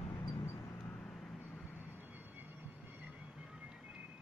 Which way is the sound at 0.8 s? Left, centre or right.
Centre.